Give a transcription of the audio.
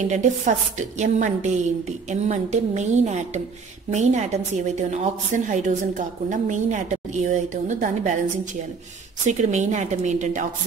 ఏంటంటే ఫస్ట్ ఎం అంటే ఏంటి? ఎం అంటే main atom. Main atoms ఏవైతే ఉన్నాయో ఆక్సిజన్, హైడ్రోజన్ కాకుండా మెయిన్ ఆటమ్ ఏవైతే ఉందో దాన్ని బ్యాలెన్సింగ్ చేయాలి. సో ఇక్కడ మెయిన్ ఆటమ్ ఏంటంటే ఆక్సిజన్.